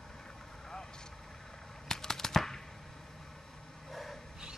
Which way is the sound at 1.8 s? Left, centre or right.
Centre.